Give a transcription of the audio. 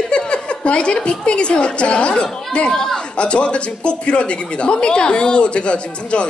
YG는 빅뱅이 세웠다. 잠깐만요. 네. 아, 저한테 지금 꼭 필요한 얘기입니다. 뭡니까? 요거 제가 지금 상정하겠습니다.